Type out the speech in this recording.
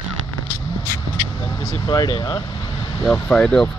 This is Friday, huh? Yeah, Friday of.